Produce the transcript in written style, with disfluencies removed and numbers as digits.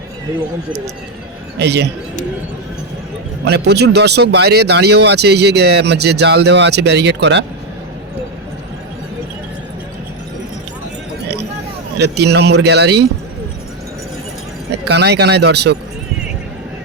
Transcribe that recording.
এই যে মানে প্রচুর দর্শক বাইরে দাঁড়িয়েও আছে। এই যে যে জাল দেওয়া আছে, ব্যারিকেড করা। এটা 3 নম্বর গ্যালারি, কানায় কানায় দর্শক।